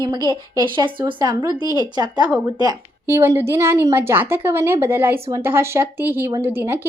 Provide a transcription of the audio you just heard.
ನಿಮಗೆ ಯಶಸ್ಸು, ಸಮೃದ್ಧಿ ಹೆಚ್ಚಾಗ್ತಾ ಹೋಗುತ್ತೆ. ಈ ಒಂದು ದಿನ ನಿಮ್ಮ ಜಾತಕವನ್ನೇ ಬದಲಾಯಿಸುವಂತಹ ಶಕ್ತಿ ಈ ಒಂದು ದಿನಕ್ಕೆ.